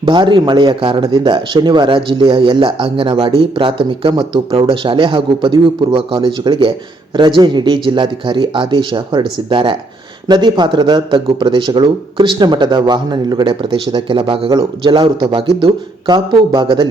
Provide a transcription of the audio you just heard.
ಭಾರೀ ಮಳೆಯ ಕಾರಣದಿಂದ ಶನಿವಾರ ಜಿಲ್ಲೆಯ ಎಲ್ಲ ಅಂಗನವಾಡಿ, ಪ್ರಾಥಮಿಕ ಮತ್ತು ಪ್ರೌಢಶಾಲೆ ಹಾಗೂ ಪದವಿ ಪೂರ್ವ ಕಾಲೇಜುಗಳಿಗೆ ರಜೆ ನೀಡಿ ಜಿಲ್ಲಾಧಿಕಾರಿ ಆದೇಶ ಹೊರಡಿಸಿದ್ದಾರೆ. ನದಿ ಪಾತ್ರದ ತಗ್ಗು ಪ್ರದೇಶಗಳು, ಕೃಷ್ಣಮಠದ ವಾಹನ ನಿಲುಗಡೆ ಪ್ರದೇಶದ ಕೆಲ ಭಾಗಗಳು ಜಲಾವೃತವಾಗಿದ್ದು, ಕಾಪು ಭಾಗದಲ್ಲಿ.